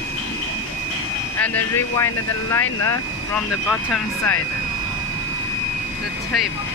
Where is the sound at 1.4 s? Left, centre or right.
Centre.